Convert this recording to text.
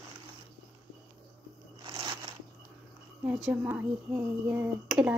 ያ ጀማ ይሄ የቅላ።